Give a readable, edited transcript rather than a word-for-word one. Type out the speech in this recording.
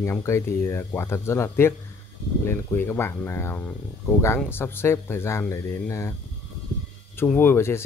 Ngắm cây thì quả thật rất là tiếc. Nên quý các bạn cố gắng sắp xếp thời gian để đến chung vui và chia sẻ.